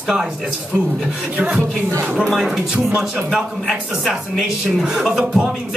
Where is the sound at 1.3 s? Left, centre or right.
Centre.